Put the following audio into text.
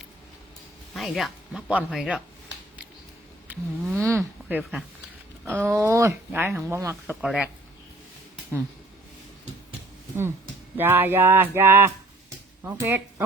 มาอีกแล้ว มาป้อนข่อยอีกแล้ว โอเคค่ะ โอ้ย ยายหังบ่มักช็อกโกแลต อย่า อย่า อย่า น้องเพชร